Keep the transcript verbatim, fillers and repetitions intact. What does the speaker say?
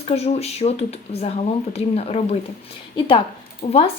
Скажу, що тут взагалом потрібно робити. І так, у вас